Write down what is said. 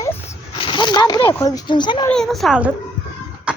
Hem ben buraya koymuştum. Sen oraya nasıl aldın?